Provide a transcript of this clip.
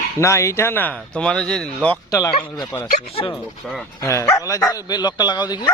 না, এইটা না, তোমার ওই যে লকটা লাগানোর ব্যাপার আছে, বুঝছো? হ্যাঁ, গলায় দিয়ে লকটা লাগাও দেখি।